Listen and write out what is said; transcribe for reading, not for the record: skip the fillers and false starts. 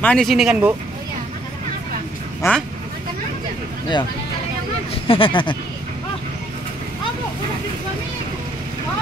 Manis ini kan, Bu? Hah? Iya.